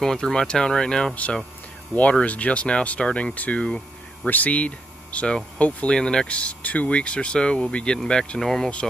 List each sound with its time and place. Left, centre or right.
0.0 s speech: centre
2.0 s speech: left
3.6 s a sound: centre
4.3 s speech: left
5.9 s speech: centre